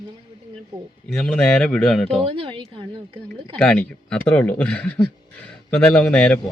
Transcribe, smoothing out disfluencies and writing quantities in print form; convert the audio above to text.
ഇനി നമ്മൾ നേരെ വിടുകയാണ് കേട്ടോ. പോകുന്ന വഴി കാണുന്നതൊക്കെ നമ്മൾ കാണിക്കും, അത്രേ ഉള്ളൂ. അപ്പൊ എന്തായാലും നമുക്ക് നേരെ പോവാം.